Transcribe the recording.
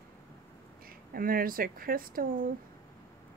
And there's a crystal.